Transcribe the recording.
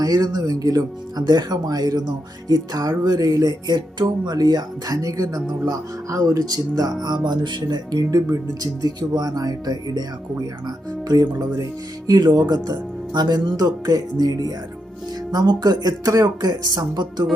ആയിരുന്നുവെങ്കിലും അദ്ദേഹമായിരുന്നു ഈ താഴ്വരയിലെ ഏറ്റവും വലിയ ധനികൻ എന്നുള്ള ആ ഒരു ചിന്ത ആ മനുഷ്യനെ വീണ്ടും വീണ്ടും ചിന്തിക്കുവാനായിട്ട് ഇടയാക്കുകയാണ്. പ്രിയമുള്ളവരെ, ഈ ലോകത്ത് നാം എന്തൊക്കെ നേടിയാലും, നമുക്ക് എത്രയൊക്കെ സമ്പത്തുകൾ